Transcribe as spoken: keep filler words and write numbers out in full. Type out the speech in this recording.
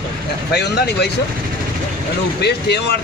Five ఉందా నీకు వయసు? నువ్వు పేస్ట్ ఏం వాడుతావు?